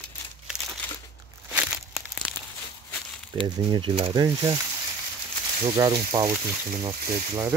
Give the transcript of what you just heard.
Pezinho de laranja. Jogaram um pau aqui em cima do nosso pé de laranja.